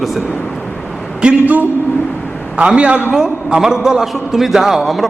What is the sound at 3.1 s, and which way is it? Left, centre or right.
Mantra, centre.